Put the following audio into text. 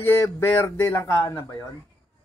Verde Langkaan na ba yon?